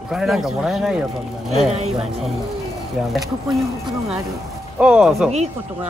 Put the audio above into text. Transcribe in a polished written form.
お金なんかもらえないよ、そんなね。偉いわね。そんな。いやね。ここにほくろがある。ああ、そう。いいことが。